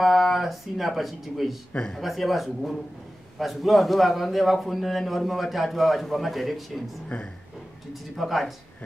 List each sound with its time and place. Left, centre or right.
0.0 s a man's voice: centre
7.1 s speech: centre
7.9 s a man's voice: centre